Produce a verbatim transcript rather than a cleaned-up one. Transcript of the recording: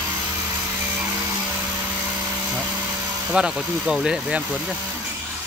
Đấy. Các bác nào có nhu cầu liên hệ với em Tuấn nhé.